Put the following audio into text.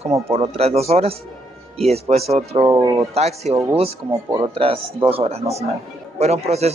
Como por otras 2 horas y después otro taxi o bus como por otras 2 horas más o menos. Fueron procesos.